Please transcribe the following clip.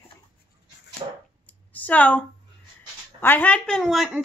So, I had been wanting